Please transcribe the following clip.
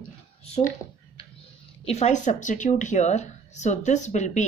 So if I substitute here, so this will be